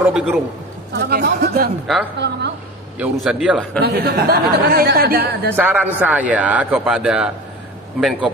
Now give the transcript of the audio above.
Rocky Gerung. Kalau nggak mau, Hah? Kalau nggak mau? Ya urusan dia lah. Bang, itu kan tadi. Saran saya kepada Menko.